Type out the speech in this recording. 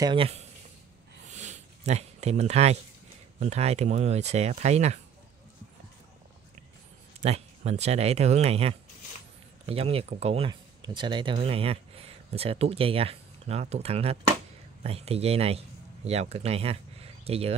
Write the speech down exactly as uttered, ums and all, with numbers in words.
Theo nha. Đây thì mình thay, mình thay thì mọi người sẽ thấy nè. Đây mình sẽ để theo hướng này ha, giống như cục cũ nè, mình sẽ để theo hướng này ha. Mình sẽ tuốt dây ra, nó tuốt thẳng hết. Đây thì dây này vào cực này ha, dây giữa.